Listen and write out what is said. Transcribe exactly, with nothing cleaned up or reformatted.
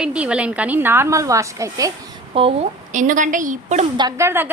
ఇవ్వలేను, కానీ నార్మల్ వాష్కి అయితే పోవు. ఎందుకంటే ఇప్పుడు దగ్గర దగ్గర.